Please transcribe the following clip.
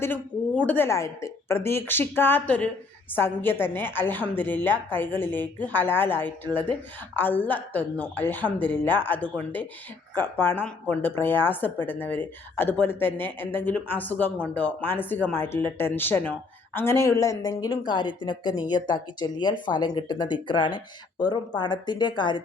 കൂടുതലായിട്ട് പ്രതീക്ഷിക്കാത്തൊരു സംഖ്യ തന്നെ അൽഹംദുലില്ലാ കൈകളിലേക്ക് ഹലാലായിട്ടുള്ളത് അള്ള തന്നു, അൽഹംദുലില്ലാ. അതുകൊണ്ട് പണം കൊണ്ട് പ്രയാസപ്പെടുന്നവർ, അതുപോലെ തന്നെ എന്തെങ്കിലും അസുഖം കൊണ്ടോ മാനസികമായിട്ടുള്ള ടെൻഷനോ അങ്ങനെയുള്ള എന്തെങ്കിലും കാര്യത്തിനൊക്കെ നിയ്യത്താക്കി ചൊല്ലിയാൽ ഫലം കിട്ടുന്ന ദിക്റാണ്. വെറും പണത്തിന്റെ കാര്യത്തിൽ.